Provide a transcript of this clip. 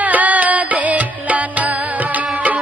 দেখলা না।